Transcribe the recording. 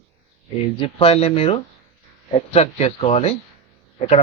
ఈ జిప్ ఫైల్ని మీరు ఎక్స్ట్రాక్ట్ చేసుకోవాలి. ఇక్కడ.